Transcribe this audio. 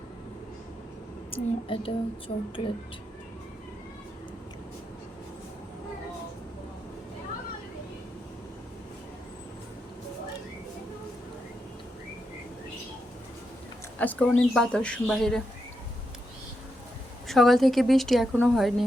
এটা চকলেট। আজকে অনেক বাতাস বাইরে, সকাল থেকে বৃষ্টি এখনো হয়নি।